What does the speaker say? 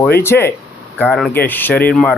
હોય છે, કારણ કે શરીરમાં.